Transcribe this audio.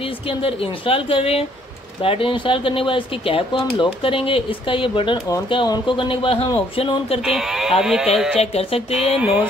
इसके अंदर इंस्टॉल कर रहे हैं। बैटरी इंस्टॉल करने के बाद इसकी कैप को हम लॉक करेंगे। इसका ये बटन ऑन का, ऑन को करने के बाद हम ऑप्शन ऑन करते हैं। आप ये कैप चेक कर सकते हैं, नो।